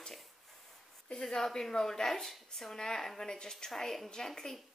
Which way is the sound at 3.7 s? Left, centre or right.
Centre.